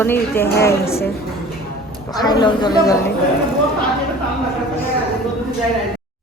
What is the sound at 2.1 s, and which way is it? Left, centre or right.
Speech, centre.